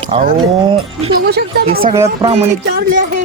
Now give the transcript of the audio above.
अहो, बघू शकता. हे सगळ्यात प्रामाणिक. चार्ली आहे.